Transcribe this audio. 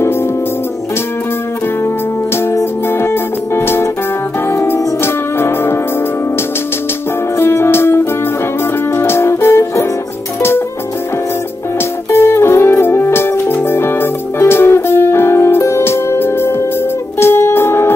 (no speech)